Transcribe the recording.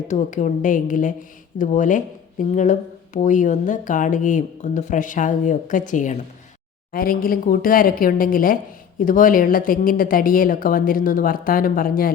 അടുത്തുമൊക്കെ ഉണ്ടെങ്കിൽ ഇതുപോലെ നിങ്ങളും പോയി ഒന്ന് കാണുകയും ഒന്ന് ഫ്രഷാകുകയും ഒക്കെ ചെയ്യണം. ആരെങ്കിലും കൂട്ടുകാരൊക്കെ ഉണ്ടെങ്കിൽ ഇതുപോലെയുള്ള തെങ്ങിന്റെ തടിയേലൊക്കെ വന്നിരുന്നൊന്ന് വർത്തമാനം പറഞ്ഞാൽ.